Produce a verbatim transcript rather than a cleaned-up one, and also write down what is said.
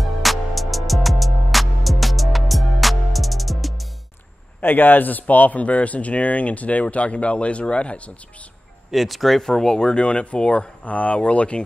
Hey guys, this is Paul from Verus Engineering, and today we're talking about laser ride height sensors. It's great for what we're doing it for. Uh, we're looking